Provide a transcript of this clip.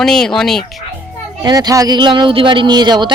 অনেক অনেক। এখানে থাক, এগুলো আমরা উদি বাড়ি নিয়ে যাবো।